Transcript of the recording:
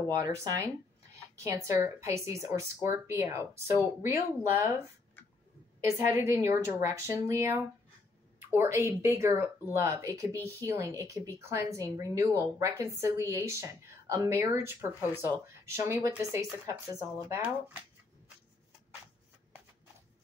Water sign, Cancer, Pisces, or Scorpio. So real love is headed in your direction, Leo, or a bigger love. It could be healing. It could be cleansing, renewal, reconciliation, a marriage proposal. Show me what this Ace of Cups is all about.